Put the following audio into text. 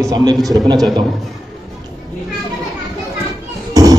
सामने कुछ रखना चाहता हूँ।